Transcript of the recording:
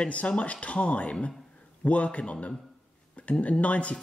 So much time working on them, and 95%